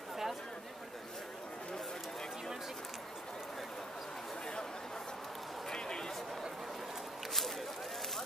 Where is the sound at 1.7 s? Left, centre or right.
Centre.